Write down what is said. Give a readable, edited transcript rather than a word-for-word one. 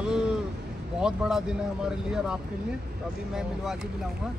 बहुत बड़ा दिन है हमारे लिए और आपके लिए। तो अभी मैं मिलवा के बुलाऊंगा।